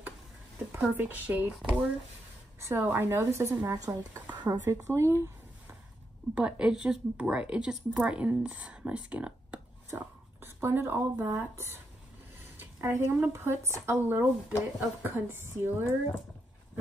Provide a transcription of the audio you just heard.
The perfect shade for. So I know this doesn't match like perfectly, but it just brightens my skin up. So just blended all that. And I think I'm gonna put a little bit of concealer.